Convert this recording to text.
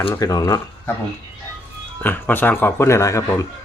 เนาะพี่น้องเนาะ ครับผม อ่ะพอสร้างขอบคุณหลายๆครับผม